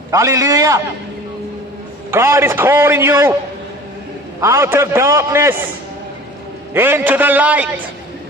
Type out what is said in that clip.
Hallelujah. God is calling you out of darkness into the light.